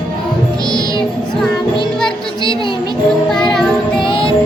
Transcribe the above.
की स्वामींवर तुझी नेहमी कृपा राहू दे.